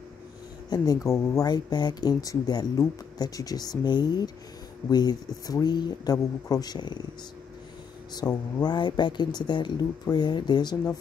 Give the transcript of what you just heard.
And then go right back into that loop that you just made with 3 double crochets. So right back into that loop there. There's enough